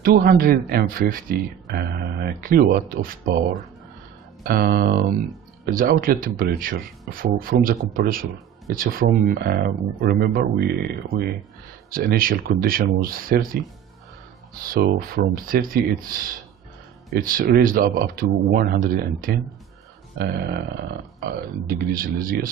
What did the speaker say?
250 kilowatt of power. The outlet temperature from the compressor, it's from remember we the initial condition was 30, so from 30 it's raised up to 110 degrees Celsius.